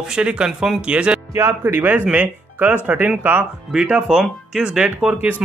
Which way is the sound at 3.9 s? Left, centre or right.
Centre.